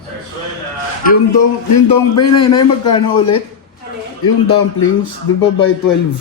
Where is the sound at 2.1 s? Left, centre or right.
Left.